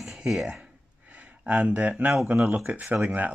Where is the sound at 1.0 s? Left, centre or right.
Right.